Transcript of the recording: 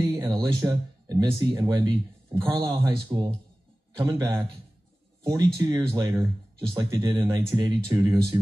And Alicia and Missy and Wendy from Carlisle High School coming back 42 years later, just like they did in 1982 to go see.